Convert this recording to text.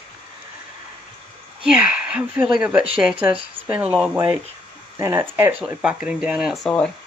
Yeah, I'm feeling a bit shattered. It's been a long week and it's absolutely bucketing down outside.